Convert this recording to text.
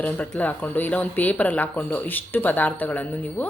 ಒಂದು ಬಟ್ಲಲ್ಲಿ ಹಾಕ್ಕೊಂಡು, ಇಲ್ಲ ಒಂದು ಪೇಪರಲ್ಲಿ ಹಾಕ್ಕೊಂಡು ಇಷ್ಟು ಪದಾರ್ಥಗಳನ್ನು ನೀವು.